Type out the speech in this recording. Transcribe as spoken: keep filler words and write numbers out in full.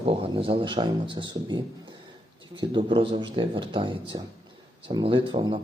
Бога, не залишаємо це собі, тільки добро завжди вертається. Ця молитва, вона